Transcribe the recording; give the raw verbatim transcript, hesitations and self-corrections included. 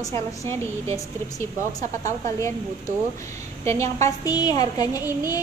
Salesnya di deskripsi box, siapa tahu kalian butuh. Dan yang pasti harganya ini.